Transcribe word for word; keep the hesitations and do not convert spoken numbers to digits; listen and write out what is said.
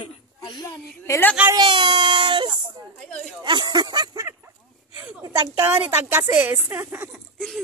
Hello, Karels! Itag ka, itag ka, sis.